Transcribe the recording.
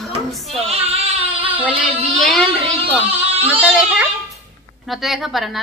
Gusto. Huele bien rico. ¿No te deja? No te deja para nada.